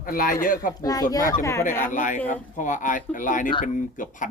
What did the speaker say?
ไลน์เยอะครับปู่ส่วนมากจะไม่ค่อยได้อ่านไลน์ครับเพราะว่าไลน์นี่เป็นเกือบพัน